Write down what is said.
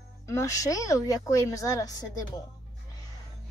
Машину, в якої ми зараз сидимо.